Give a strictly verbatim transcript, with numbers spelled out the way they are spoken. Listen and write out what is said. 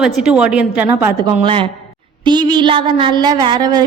வச்சுட்டு ஓடி வந்துட்டானா பார்த்துக்கோங்களேன். டிவி இல்லாத நாளில் வேற வேற.